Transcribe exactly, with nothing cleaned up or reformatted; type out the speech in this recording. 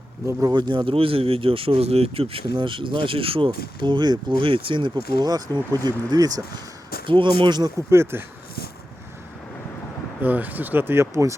Доброго дня, друзі! Відео що для ютубчика. Наш- Значить, що плуги, плуги, ціни по плугах, тому подібне. Дивіться, плуга можна купити. Е, Хотів сказати японського.